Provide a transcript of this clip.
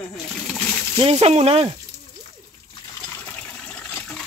Bilisan mo na.